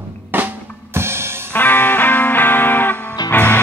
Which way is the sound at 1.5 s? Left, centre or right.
Left.